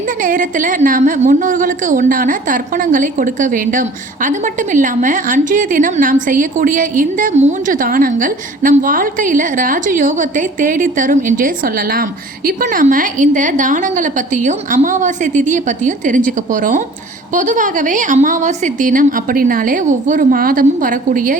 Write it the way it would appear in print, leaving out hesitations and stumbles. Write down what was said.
இந்த நேரத்தில் நாம் முன்னோர்களுக்கு உண்டான தர்ப்பணங்களை கொடுக்க வேண்டும். அது மட்டும் இல்லாமல் அன்றைய தினம் நாம் செய்யக்கூடிய இந்த 3 தானங்கள் நம் வாழ்க்கையில் ராஜயோகத்தை தேடி தரும் என்றே சொல்லலாம். இப்போ நாம் இந்த தானங்களை பற்றியும் அமாவாசை திதியை பற்றியும் தெரிஞ்சுக்க போகிறோம். பொதுவாகவே அமாவாசை தினம் அப்படின்னாலே ஒவ்வொரு மாதமும் வரக்கூடிய